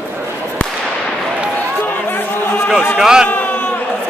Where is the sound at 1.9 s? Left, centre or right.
Left.